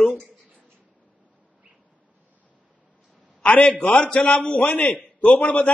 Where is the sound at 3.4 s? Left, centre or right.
Left.